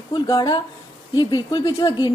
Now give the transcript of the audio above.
बिल्कुल गाढ़ा, ये बिल्कुल भी जो है।